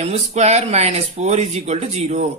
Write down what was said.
M square minus 4 is equal to 0.